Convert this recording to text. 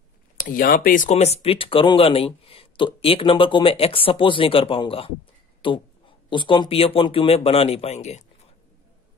यहाँ पे इसको मैं स्प्लिट करूंगा नहीं तो एक नंबर को मैं x suppose नहीं कर पाऊंगा, तो उसको हम p upon Q में बना नहीं पाएंगे।